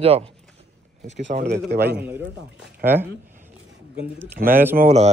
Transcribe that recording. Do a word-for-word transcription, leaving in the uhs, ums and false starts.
जाओ इसकी साउंड देखते भाई। हैं, मैंने इसमें वो लगाया।